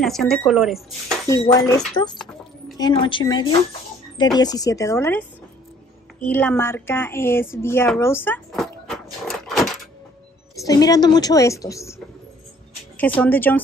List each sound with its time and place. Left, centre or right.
0.0 s speech: centre
1.3 s a woman's voice: centre
10.6 s a woman's voice: centre
12.9 s speech: centre